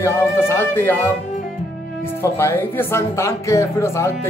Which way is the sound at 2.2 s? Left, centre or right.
Centre.